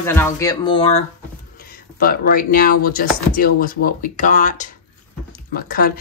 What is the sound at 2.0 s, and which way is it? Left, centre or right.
Speech, left.